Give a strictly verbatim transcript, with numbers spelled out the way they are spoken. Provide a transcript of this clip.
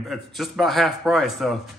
It's just about half price, so.